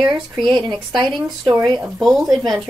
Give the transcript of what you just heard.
Create an exciting story of bold adventure.